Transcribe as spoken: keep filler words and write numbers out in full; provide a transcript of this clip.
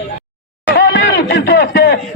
শামীম কিন্তু আজকে।